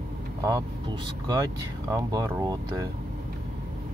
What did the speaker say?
Отпускать обороты.